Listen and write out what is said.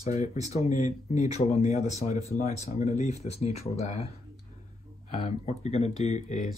So we still need neutral on the other side of the light, so I'm going to leave this neutral there. What we're going to do is